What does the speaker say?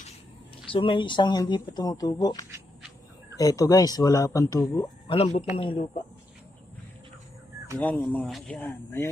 So may isang hindi pa tumutubo. Eto guys, wala pang tubo. Malambot naman yung lupa. Ayan yung mga, ayan. Ayan.